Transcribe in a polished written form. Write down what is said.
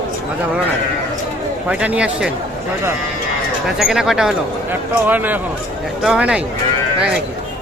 বাজার ভালো না। কয়টা নিয়ে আসছেন? বেচা কেনা কয়টা হলো? একটাও হয় না এখন। একটাও হয় নাই, তাই নাকি?